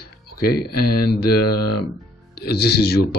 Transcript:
Okay, and this is your